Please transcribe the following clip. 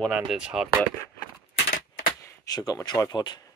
One-handed is hard work. So I've got my tripod.